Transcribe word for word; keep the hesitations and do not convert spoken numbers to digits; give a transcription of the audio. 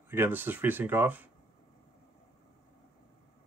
Again, this is FreeSync off.